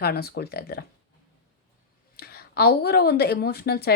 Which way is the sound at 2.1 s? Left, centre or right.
Left.